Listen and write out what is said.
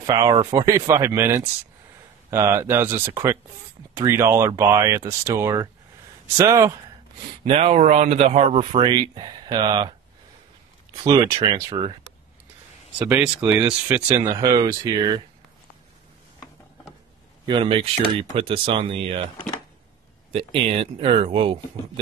Hour, 45 minutes. That was just a quick $3 buy at the store. So now we're on to the Harbor Freight fluid transfer. So basically this fits in the hose here. You want to make sure you put this on the end, or whoa,